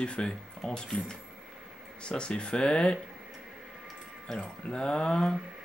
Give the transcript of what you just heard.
Fait. Ensuite, ça c'est fait. Alors là.